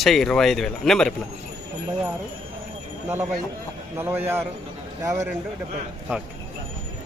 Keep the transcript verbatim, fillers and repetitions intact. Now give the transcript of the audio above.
ఇరవై ఐదు వేలు. నెంబర్ ఇప్పుడు? తొంభై ఆరు నలభై నలభై ఆరు యాభై రెండు డెబ్బై. ఓకే.